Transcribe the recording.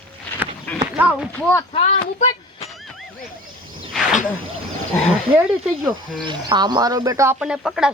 લા, ઊભો થા, ઉપર રેડી થઈ ગયો. આ મારો બેટો આપણને પકડાય.